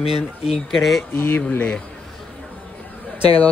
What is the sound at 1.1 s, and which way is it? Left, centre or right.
Speech, left.